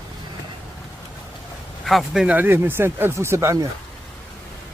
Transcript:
حافظين عليه من سنة 1700.